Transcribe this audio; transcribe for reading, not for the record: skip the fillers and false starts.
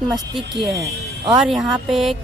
मस्ती किए हैं। और यहाँ पे एक।